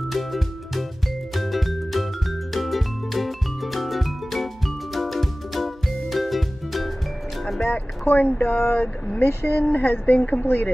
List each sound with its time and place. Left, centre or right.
0.1 s music: centre
7.6 s speech: left
10.4 s speech: left